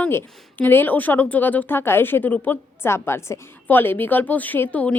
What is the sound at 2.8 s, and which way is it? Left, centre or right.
A woman's voice, left.